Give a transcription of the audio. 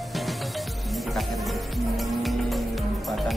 Ini dikasih rezeki, jembatan.